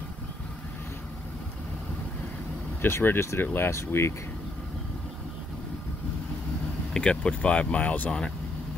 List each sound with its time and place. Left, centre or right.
2.8 s speech: left
6.9 s speech: centre